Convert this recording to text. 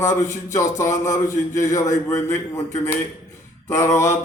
చించేస్తా అన్నారు, చించేశారు, అయిపోయింది ఒంటిని. తర్వాత.